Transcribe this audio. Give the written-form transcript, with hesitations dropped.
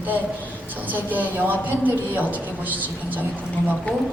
전 세계 영화 팬들이 어떻게 보실지 굉장히 궁금하고.